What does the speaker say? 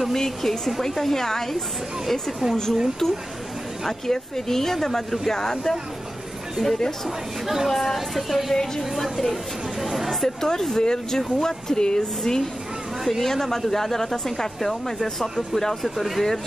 Mickey, R$ 50 esse conjunto. Aqui é Feirinha da Madrugada. Endereço? Rua Setor Verde, Rua 13. Setor Verde, Rua 13. Feirinha da Madrugada, ela tá sem cartão, mas é só procurar o Setor Verde.